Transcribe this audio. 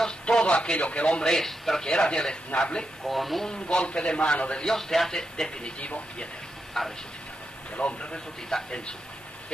Todo aquello que el hombre es, pero que era deleznable, con un golpe de mano de Dios se hace definitivo y eterno. Ha resucitado. El hombre resucita en su muerte.